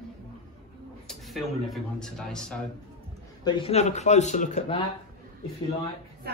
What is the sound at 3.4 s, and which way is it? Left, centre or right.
Speech, centre.